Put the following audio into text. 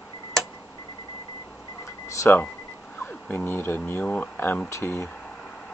So we need a new empty.